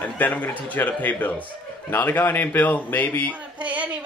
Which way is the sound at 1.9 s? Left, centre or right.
Left.